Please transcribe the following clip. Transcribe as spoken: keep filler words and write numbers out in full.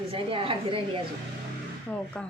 झाली, अर्धी राहिली अजून. हो का?